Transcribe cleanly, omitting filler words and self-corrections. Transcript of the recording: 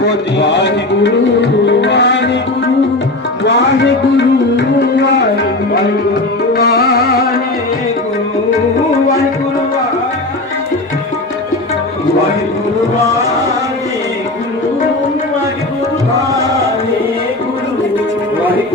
Waheguru Waheguru Waheguru Waheguru Waheguru Waheguru Waheguru Waheguru Waheguru.